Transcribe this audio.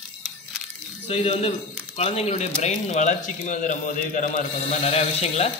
So இது வந்து குழந்தைங்களுடைய brain வளர்ச்சிக்குமே வந்து ரொம்ப உதவிகரமாக இருக்கும். இந்த மாதிரி நிறையா விஷயங்களை.